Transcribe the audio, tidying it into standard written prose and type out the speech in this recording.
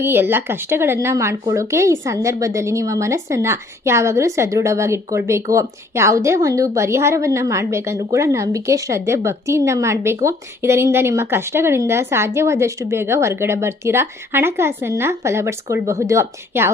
ಎಲ್ಲ ಕಷ್ಟಗಳನ್ನು ಮಾಡ್ಕೊಳ್ಳೋಕೆ ಈ ಸಂದರ್ಭದಲ್ಲಿ ನಿಮ್ಮ ಮನಸ್ಸನ್ನು ಯಾವಾಗಲೂ ಸದೃಢವಾಗಿಟ್ಕೊಳ್ಬೇಕು. ಯಾವುದೇ ಒಂದು ಪರಿಹಾರವನ್ನು ಮಾಡಬೇಕಂದ್ರೂ ಕೂಡ ನಂಬಿಕೆ, ಶ್ರದ್ಧೆ, ಭಕ್ತಿಯಿಂದ ಮಾಡಬೇಕು. ಇದರಿಂದ ನಿಮ್ಮ ಕಷ್ಟಗಳಿಂದ ಸಾಧ್ಯವಾದಷ್ಟು ಬೇಗ ಹೊರಗಡೆ ಬರ್ತೀರಾ, ಹಣಕಾಸನ್ನು ಫಲಪಡಿಸ್ಕೊಳ್ಬಹುದು. ಯಾವ.